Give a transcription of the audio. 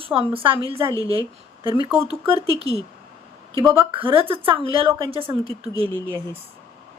सामील झालेली आहे, तर मी कौतुक करते की की बाबा खरंच चांगल्या लोकांच्या संगतीत तू गेलेली आहेस.